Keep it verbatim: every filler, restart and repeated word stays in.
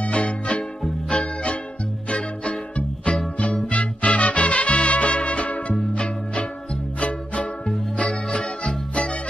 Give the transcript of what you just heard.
(no speech)